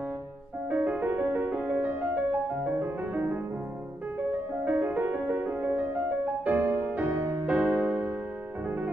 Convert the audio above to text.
(no speech)